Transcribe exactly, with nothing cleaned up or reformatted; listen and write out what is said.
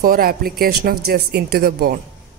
For application of gels into the bone.